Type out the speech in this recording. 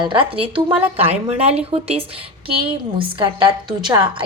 रात्री तू मला काय म्हणाली होतीस की मुस्काटात तुझ्या.